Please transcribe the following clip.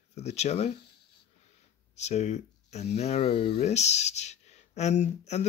for the cello. So a narrow wrist, and the